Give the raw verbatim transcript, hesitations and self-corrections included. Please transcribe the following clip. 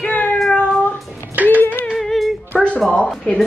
Girl. Yay! First of all, okay, this